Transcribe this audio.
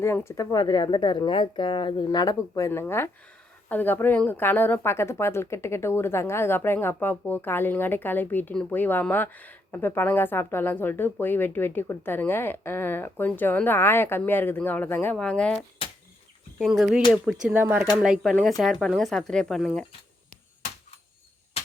எங்கள் சித்தப்பா அது இறந்துட்டாருங்க. அது நடப்புக்கு போயிருந்தேங்க. அதுக்கப்புறம் எங்கள் கணவரும் பக்கத்து பக்கத்தில் கிட்ட கிட்ட ஊர் தாங்க. அதுக்கப்புறம் எங்கள் அப்பா காலையிலங்காட்டி கிளப்பிட்டுன்னு போய் வாமா நான் போய் பனங்காய் சாப்பிட்டு வரலான்னு சொல்லிட்டு போய் வெட்டி வெட்டி கொடுத்தாருங்க. கொஞ்சம் வந்து ஆயம் கம்மியாக இருக்குதுங்க, அவ்வளோதாங்க. வாங்க, எங்கள் வீடியோ பிடிச்சிருந்தா மறக்காமல் லைக் பண்ணுங்கள், ஷேர் பண்ணுங்கள், சப்ஸ்கிரைப் பண்ணுங்கள்.